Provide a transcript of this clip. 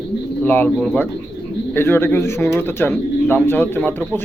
লাল বোরবাগ। এই জোড়াটা কেউ যদি সংগ্রহ করতে চান, দাম চা হচ্ছে মাত্র 25।